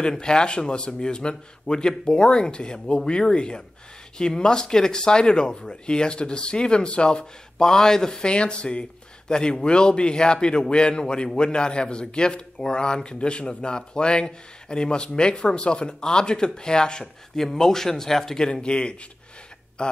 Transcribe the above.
And passionless amusement would get boring to him, will weary him. He must get excited over it. He has to deceive himself by the fancy that he will be happy to win what he would not have as a gift or on condition of not playing, and he must make for himself an object of passion. The emotions have to get engaged.